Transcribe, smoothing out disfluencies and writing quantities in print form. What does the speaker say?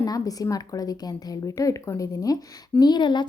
ಬಿಸಿ ಮಾಡ್ಕೊಳ್ಳೋದಕ್ಕೆ ಅಂತ ಹೇಳಿಬಿಟ್ಟು ಇಟ್ಕೊಂಡಿದ್ದೀನಿ. ನೀರೆಲ್ಲ.